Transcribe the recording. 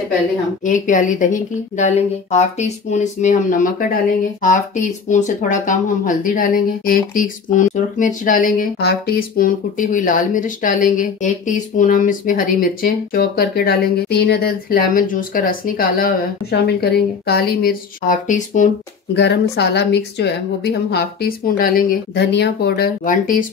पहले हम एक प्याली दही की डालेंगे, हाफ टी स्पून इसमें हम नमक का डालेंगे, हाफ टी स्पून से थोड़ा कम हम हल्दी डालेंगे, 1 टीस्पून सुरख मिर्च डालेंगे, हाफ टी स्पून कुटी हुई लाल मिर्च डालेंगे, 1 टीस्पून हम इसमें हरी मिर्चें चॉप करके डालेंगे, 3 अदद लेमन जूस का रस निकाला हुआ है शामिल करेंगे, काली मिर्च हाफ टी स्पून, गरम मसाला मिक्स जो है वो भी हम हाफ टी स्पून डालेंगे, धनिया पाउडर 1 टीस्पून।